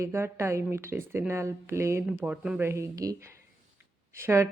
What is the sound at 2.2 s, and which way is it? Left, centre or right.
Speech, centre.